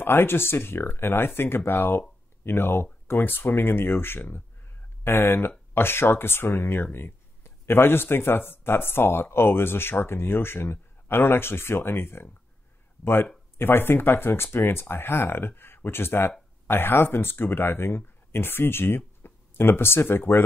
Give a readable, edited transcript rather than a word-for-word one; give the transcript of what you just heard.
I just sit here and I think about, going swimming in the ocean and a shark is swimming near me. If I just think that thought, oh, there's a shark in the ocean, I don't actually feel anything. But if I think back to an experience I had, which is that I have been scuba diving in Fiji, in the Pacific, where